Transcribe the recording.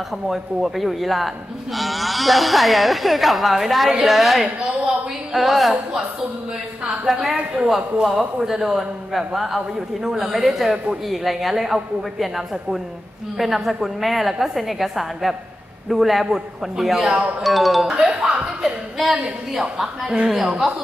ขโมยกูไปอยู่อิหร่าน แล้วใครอะก็คือกลับมาไม่ได้อีกเลย ก็ว่าวิ่งหัวซุกหัวซุนเลยค่ะ แล้วแม่กูอะกลัวว่ากูจะโดนแบบว่าเอาไปอยู่ที่นู่นแล้วไม่ได้เจอกูอีกอะไรเงี้ยเลยเอากูไปเปลี่ยนนามสกุลเป็นนามสกุลแม่แล้วก็เซ็นเอกสารแบบดูแลบุตรคนเดียว เออ ด้วยความที่เป็นแม่เลี้ยงเดี่ยวปะแม่เลี้ยงเดี่ยวก็คือ